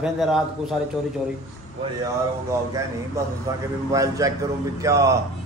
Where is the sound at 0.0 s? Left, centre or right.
Centre.